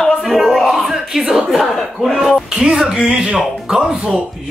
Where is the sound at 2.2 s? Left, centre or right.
Centre.